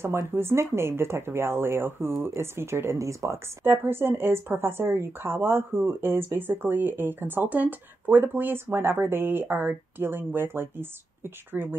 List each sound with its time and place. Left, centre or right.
0.0 s a woman's voice: right
3.6 s a woman's voice: right